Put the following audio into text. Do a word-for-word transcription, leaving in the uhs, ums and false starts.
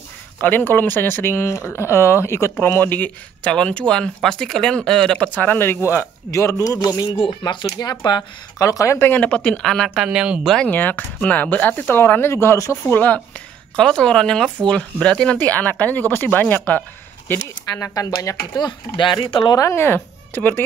Kalian kalau misalnya sering uh, ikut promo di Calon Cuan, pasti kalian uh, dapat saran dari gua, jor dulu dua minggu. Maksudnya apa? Kalau kalian pengen dapetin anakan yang banyak, nah berarti telorannya juga harus ngefull lah. Kalau telorannya ngefull, berarti nanti anakannya juga pasti banyak, Kak. Jadi anakan banyak itu dari telorannya. Seperti